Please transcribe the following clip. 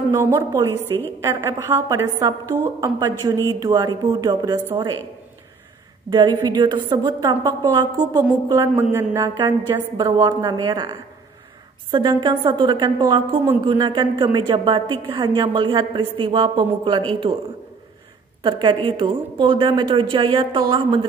Nomor polisi RFH pada Sabtu 4 Juni 2022 sore. Dari video tersebut tampak pelaku pemukulan mengenakan jas berwarna merah. Sedangkan satu rekan pelaku menggunakan kemeja batik hanya melihat peristiwa pemukulan itu. Terkait itu, Polda Metro Jaya telah menerima